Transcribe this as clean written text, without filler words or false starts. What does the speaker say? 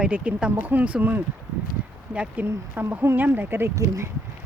ได้กินตำบักหุ่งซุมื้อ อยากกินตำบักหุ่งยามใดก็ได้กิน